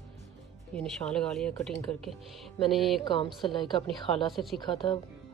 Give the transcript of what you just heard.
ये निशान लगा लिया कटिंग करके। मैंने ये काम सिलाई का अपनी खाला से सीखा था।